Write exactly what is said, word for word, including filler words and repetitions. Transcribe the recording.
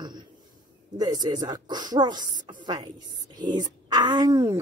This is a cross face. He's angry.